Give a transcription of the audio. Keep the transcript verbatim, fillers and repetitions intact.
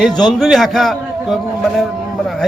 এই জলজুৰি শাখা মানে মানে।